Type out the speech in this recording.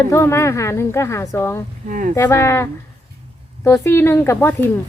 โทรมา51กับ52 แต่ว่าตัว41กับบ่ทิม